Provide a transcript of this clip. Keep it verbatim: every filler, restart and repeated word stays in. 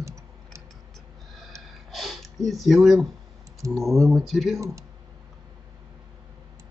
И сделаем новый материал.